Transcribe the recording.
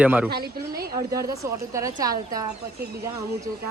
અમારું. ખાલી પેલું નહીં, અડધા અડધા શોર્ટ ઉતારા ચાલતા, પછી એકબીજા સામું જોતા.